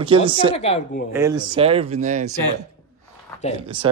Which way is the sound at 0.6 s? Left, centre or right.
Centre.